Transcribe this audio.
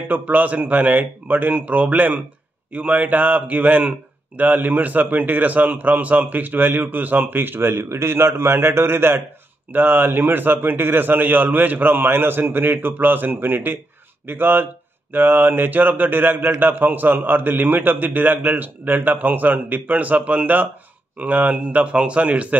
To plus infinite, but in problem you might have given the limits of integration from some fixed value to some fixed value. It is not mandatory that the limits of integration is always from minus infinity to plus infinity, because the nature of the Dirac delta function or the limit of the Dirac delta function depends upon the function itself.